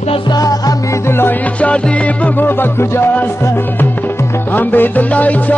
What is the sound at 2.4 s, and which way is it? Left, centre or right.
Music, left.